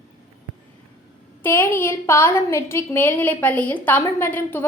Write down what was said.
தேனியில் பாலம் மெட்ரிக் மேல்நிலைப் பள்ளியில் தமிழ் மன்றம் துவ.